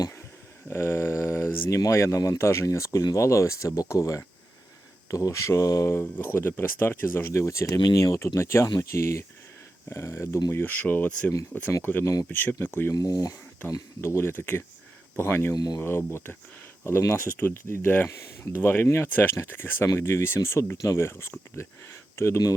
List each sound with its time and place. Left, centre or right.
0.7 s a sound: left
1.8 s speech: left
5.9 s speech: left
10.5 s speech: left
12.9 s speech: left
14.0 s speech: left
15.5 s speech: left
15.8 s speech: left